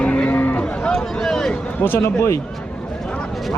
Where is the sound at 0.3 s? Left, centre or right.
Left.